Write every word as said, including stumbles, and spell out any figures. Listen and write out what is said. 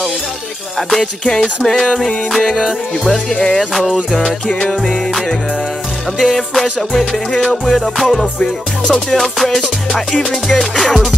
I bet you can't smell me, nigga. You musky assholes gonna kill me, nigga. I'm dead fresh, I went to hell with a polo fit. So damn fresh, I even gave.